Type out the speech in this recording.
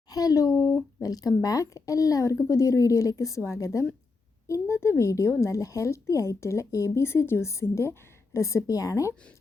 Hello, welcome back. എല്ലാവർക്കും പുതിയൊരു വീഡിയോയിലേക്ക് സ്വാഗതം. ഇന്നത്തെ വീഡിയോ നല്ല ഹെൽത്തി ആയിട്ടുള്ള ABC ജ്യൂസിന്റെ റെസിപ്പിയാണ്.